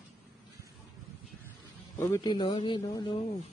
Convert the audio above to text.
ओ बेटी लो रे, लो, लो।